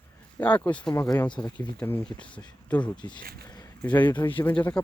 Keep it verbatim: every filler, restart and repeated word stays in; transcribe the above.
Jakoś wspomagająco takie witaminki czy coś dorzucić. Jeżeli oczywiście będzie taka